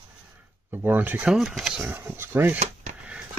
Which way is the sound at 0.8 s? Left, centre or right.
Right.